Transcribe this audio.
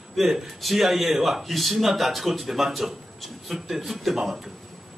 で CIA は必死になってあちこちでマッチを吸って回ってる。